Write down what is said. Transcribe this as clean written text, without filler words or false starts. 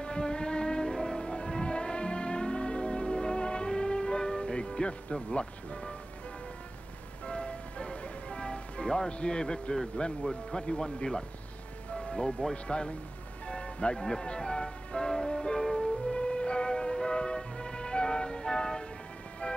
A gift of luxury. The RCA Victor Glenwood 21 Deluxe. Low boy styling, magnificent.